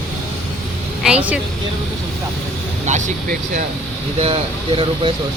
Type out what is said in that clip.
80. नाशिकपेक्षा इथं 13 रुपये स्वस्त.